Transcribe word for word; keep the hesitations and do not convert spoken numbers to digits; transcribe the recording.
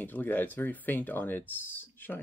Look at that, it's very faint on its shine.